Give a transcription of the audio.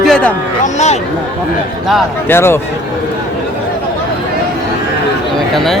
13। এখানে।